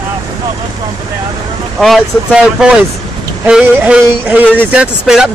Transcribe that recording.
Not this one, but the other river. Alright, so boys, he's going to have to speed up.